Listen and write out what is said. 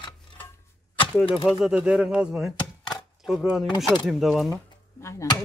Böyle fazla da derin kazmayın. Toprağını yumuşatayım tabanla. Aynen.